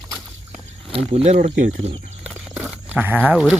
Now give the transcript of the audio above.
ഞാൻ പുല്ലേലുടക്കി വെച്ചിരുന്നു. ആ ഒരു.